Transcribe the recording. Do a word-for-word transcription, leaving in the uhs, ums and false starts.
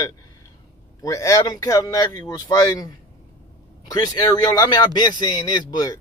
When Adam Kownacki was fighting Chris Arreola, I mean, I've been seeing this, but